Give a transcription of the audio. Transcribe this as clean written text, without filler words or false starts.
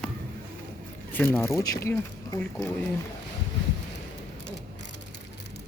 Ціна ручки кулькової.